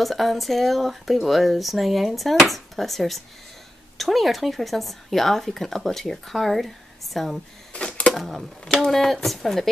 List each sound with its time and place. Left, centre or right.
0.0 s speech: centre
7.7 s a sound: left
8.1 s speech: centre